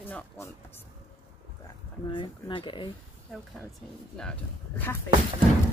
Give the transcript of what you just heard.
Do not want that. No, maggoty. L-carotene. No, I don't. Caffeine. No.